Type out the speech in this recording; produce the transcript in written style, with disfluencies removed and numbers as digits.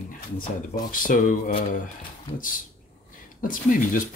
Inside the box. So let's maybe just